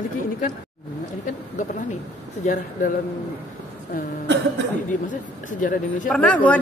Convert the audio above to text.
Ini kan nggak pernah nih sejarah dalam di maksudnya sejarah di Indonesia. Pernah gue.